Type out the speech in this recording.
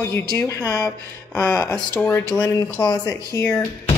You do have a storage linen closet here.